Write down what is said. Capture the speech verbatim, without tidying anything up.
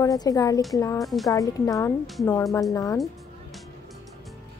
আছে garlic garlic naan, normal naan.